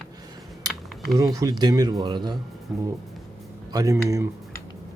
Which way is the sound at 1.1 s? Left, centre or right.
Centre.